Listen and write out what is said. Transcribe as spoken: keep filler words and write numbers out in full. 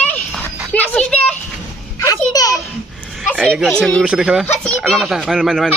হাসি দে, হাসি দে। এই দেখতে পাচ্ছেন কুকুরের সাথে খেলা। না না, মানে মানে মানে।